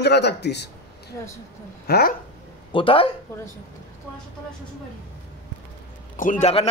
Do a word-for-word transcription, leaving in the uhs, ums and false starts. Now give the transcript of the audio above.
জায়গায় থাকতিস? হ্যাঁ, কোথায়? কোন জায়গার?